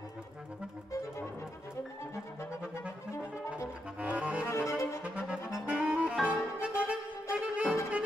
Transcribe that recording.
(no speech)